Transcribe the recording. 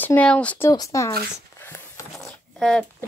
Smell still stands.